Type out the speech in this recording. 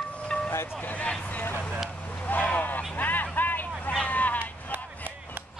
That's good.